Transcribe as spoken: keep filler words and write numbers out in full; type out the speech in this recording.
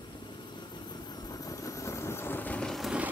(no speech)